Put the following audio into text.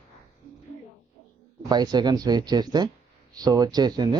5 seconds wait చేస్తే so వచ్చేసింది.